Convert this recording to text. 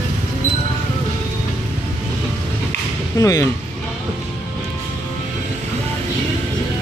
Ano yun?